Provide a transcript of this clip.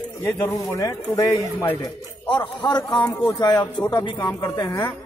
ये जरूर बोलें, today is my day. और हर काम को, चाहे आप छोटा भी काम करते हैं।